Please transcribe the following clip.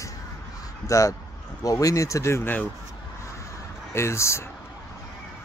That what we need to do now is